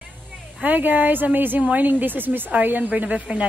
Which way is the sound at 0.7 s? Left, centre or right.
Right.